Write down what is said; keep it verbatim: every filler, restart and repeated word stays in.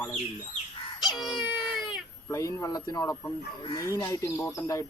വളരില്ല. Plain വെള്ളത്തിനോടൊപ്പം മെയിനായിട്ട് important ആയിട്ട്.